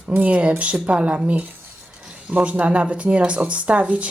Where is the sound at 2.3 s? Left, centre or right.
Right.